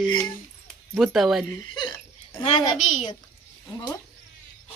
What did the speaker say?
भूतावानी. माझा बी एक. बघू.